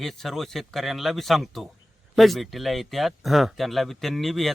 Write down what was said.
हे सर्व शेतकऱ्यांना बी सांगतो, जे भेटीला येत्यात त्यांना बी, त्यांनी बी.